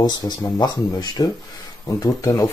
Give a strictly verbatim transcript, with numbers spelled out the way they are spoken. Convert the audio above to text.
Aus, was man machen möchte, und drückt dann auf